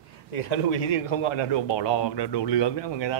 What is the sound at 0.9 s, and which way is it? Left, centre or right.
Speech, left.